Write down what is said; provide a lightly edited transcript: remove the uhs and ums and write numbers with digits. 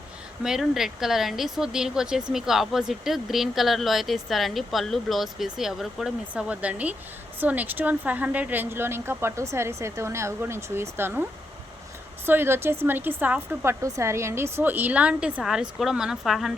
Maroon red colour అండి. So దీనికి వచ్చేసి మీకు ఆపోజిట్ గ్రీన్ కలర్లో అయితే ఇస్తారండి పళ్ళు, బ్లౌజ్ పీస్. ఎవరు కూడా మిస్ అవ్వద్దండి. So next one 500 రేంజ్లోనే ఇంకా పట్టు శారీస్ అయితే ఉన్నాయి, అవి కూడా నేను చూపిస్తాను. సో ఇది వచ్చేసి మనకి సాఫ్ట్ పట్టు శారీ అండి. సో ఇలాంటి శారీస్ కూడా మనం 500.